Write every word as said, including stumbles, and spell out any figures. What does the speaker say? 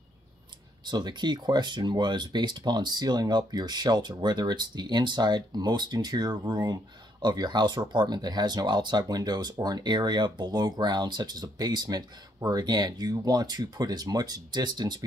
So the key question was based upon sealing up your shelter, whether it's the inside most interior room of your house or apartment that has no outside windows, or an area below ground such as a basement, where again, you want to put as much distance